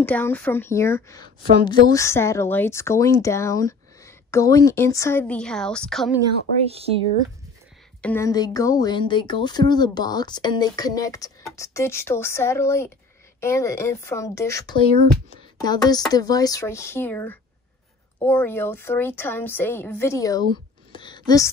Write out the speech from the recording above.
Down from here, from those satellites going down, going inside the house, coming out right here, and then they go in, they go through the box, and they connect to digital satellite and in from Dish Player. Now this device right here, Oreo 3x8 video, this